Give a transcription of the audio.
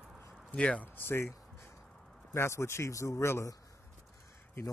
Yeah, see, that's what Chief Zurilla, you know